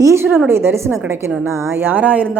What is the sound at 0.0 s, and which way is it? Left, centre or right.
A woman's voice, right.